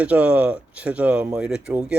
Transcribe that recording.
최자, 최자 뭐 이래 쪼개.